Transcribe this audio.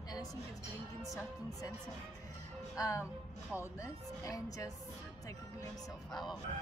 And I think it's bringing certain sense of coldness and just take a glimpse of our.